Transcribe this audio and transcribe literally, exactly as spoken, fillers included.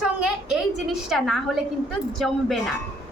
সঙ্গে এই জিনিসটা না হলে কিন্তু জমবে না।